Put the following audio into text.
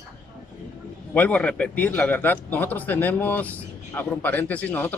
Vuelvo a repetir, la verdad, nosotros tenemos, abro un paréntesis, nosotros